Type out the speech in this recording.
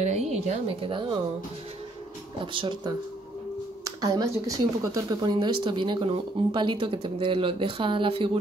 Ahí y ya me he quedado absorta. Además, yo que soy un poco torpe poniendo esto, viene con un palito que te lo deja la figura.